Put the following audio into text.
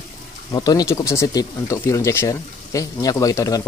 Motor ni cukup sensitif untuk fuel injection. Okey, ini aku bagi tahu dengan